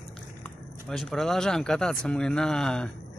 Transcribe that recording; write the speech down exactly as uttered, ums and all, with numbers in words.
В общем, продолжаем кататься мы на